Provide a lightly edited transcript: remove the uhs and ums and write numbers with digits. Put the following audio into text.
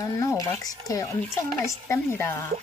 호박식혜 엄청 맛있답니다.